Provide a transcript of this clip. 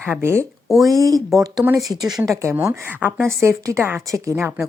পাঠাবে ওই বর্তমানে সিচুয়েশনটা কেমন, আপনার সেফটিটা আছে কিনা, আপনার।